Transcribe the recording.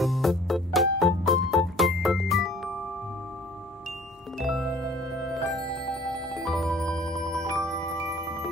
(no speech)